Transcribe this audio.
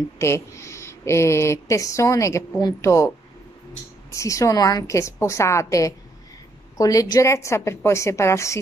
Persone che appunto si sono anche sposate con leggerezza per poi separarsi.